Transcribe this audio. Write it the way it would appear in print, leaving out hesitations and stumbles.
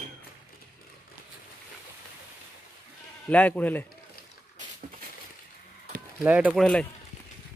লাই কুড়ে লাই, লাই এটা কুড়ে লাই।